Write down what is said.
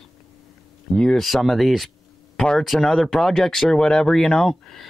Use some of these parts in other projects or whatever, you know.